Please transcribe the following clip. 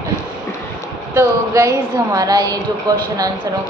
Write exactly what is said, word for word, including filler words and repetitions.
तो गाइस हमारा ये जो क्वेश्चन आंसरों।